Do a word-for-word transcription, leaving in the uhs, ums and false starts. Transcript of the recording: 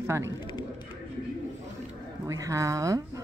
Funny. We have